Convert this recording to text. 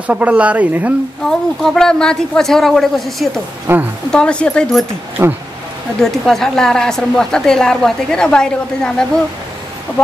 सपडा लाएर हिँडेछन्। ऊ कपडा माथि पछ्यौरा ओढेको छ सेतो, तल सेतै धोती, धोती पछाडि लाएर आश्रम बस्दा त्यही लाएर बस्थ्यो कि बाहिर कतै जाँदा पो।